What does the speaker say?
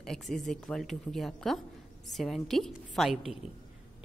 X is equal to हो गया आपका 75 डिग्री।